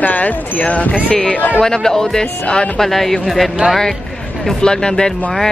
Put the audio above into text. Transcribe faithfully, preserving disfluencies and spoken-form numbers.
That, yeah. Kasi one of the oldest, ano pala yung Denmark. Yung flag ng Denmark.